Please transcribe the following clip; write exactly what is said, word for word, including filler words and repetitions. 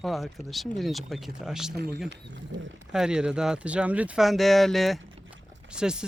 O arkadaşım birinci paketi açtım bugün. Her yere dağıtacağım. Lütfen değerli sessiz.